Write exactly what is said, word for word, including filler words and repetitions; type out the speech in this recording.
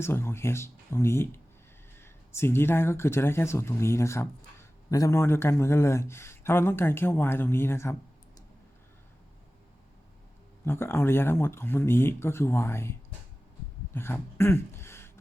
ส่วนของ h ตรงนี้ สิ่งที่ได้ก็คือจะได้แค่ส่วนตรงนี้นะครับ ในจำนวนเดียวกันเหมือนกันเลย ถ้าเราต้องการแค่ y ตรงนี้นะครับ เราก็เอาระยะทั้งหมดของมันนี้ก็คือ y นะครับ